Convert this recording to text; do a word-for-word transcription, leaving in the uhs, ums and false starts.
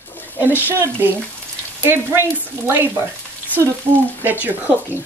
And it should be. It brings flavor to the food that you're cooking.